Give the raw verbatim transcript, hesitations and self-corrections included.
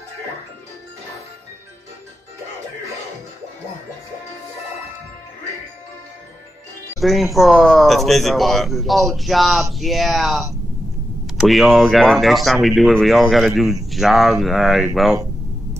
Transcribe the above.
Thing for uh, That's crazy, what was it? Oh, jobs, yeah. We all gotta, next time we do it, we all gotta do jobs. All right, well.